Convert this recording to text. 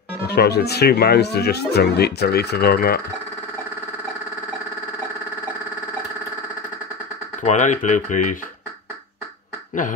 That's why I was in two minds to just delete it or not. Come on, any blue, please. No.